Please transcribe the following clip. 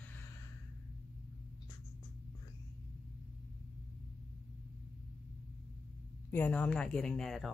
Yeah, no, I'm not getting that at all.